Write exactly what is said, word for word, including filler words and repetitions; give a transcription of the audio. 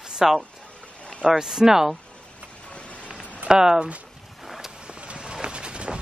Salt or snow. Um,